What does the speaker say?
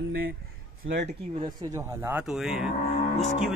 में फ्लड की वजह से जो हालात हुए हैं उसकी।